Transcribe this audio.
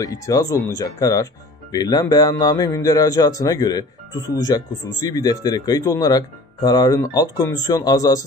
İttihaz olunacak karar, verilen beyanname münderacatına göre tutulacak hususi bir deftere kayıt olunarak kararın alt komisyon azası.